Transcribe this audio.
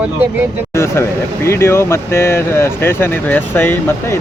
ದಿವಸವೇ PDO ಮತ್ತು station ಇದು SI ಮತ್ತು.